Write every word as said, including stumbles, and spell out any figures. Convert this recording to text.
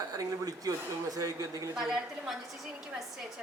ആരെങ്കിലും വിളിക്കുകയോ മെസ്സേജ് അയക്കുകയോ എന്തെങ്കിലും? മലയാളത്തിൽ മഞ്ജു ചേച്ചി എനിക്ക് മെസ്സേജ്.